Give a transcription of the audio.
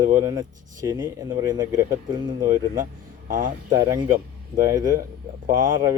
അതുപോലെ തന്നെ ശനി എന്ന് പറയുന്ന ഗ്രഹത്തിൽ നിന്ന് വരുന്ന ആ തരംഗം, അതായത് ഫാർ.